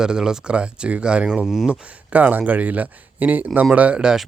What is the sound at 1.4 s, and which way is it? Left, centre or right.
Speech, centre.